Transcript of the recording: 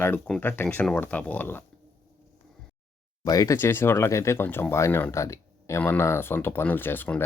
అడుక్కుంటా tension పడతా పోవాల. బయట చేసే వాళ్ళకైతే కొంచెం బాగానే ఉంటుంది, ఏమన్నా సొంత పనులు చేసుకుంటే.